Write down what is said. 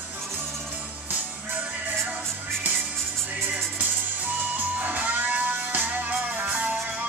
(no speech)